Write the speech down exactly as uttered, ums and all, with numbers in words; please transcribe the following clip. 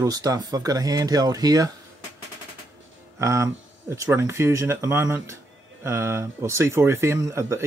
Stuff. I've got a handheld here. Um, it's running Fusion at the moment, uh, or C four F M, uh, the